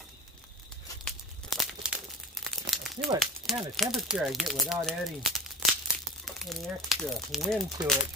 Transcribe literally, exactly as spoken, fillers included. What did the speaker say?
Let's see what kind of temperature I get without adding any extra wind to it.